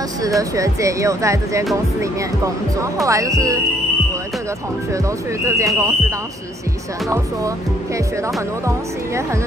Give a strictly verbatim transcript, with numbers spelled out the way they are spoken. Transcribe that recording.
当时的学姐也有在这间公司里面工作，后来就是我的各个同学都去这间公司当实习生，都说可以学到很多东西，也很。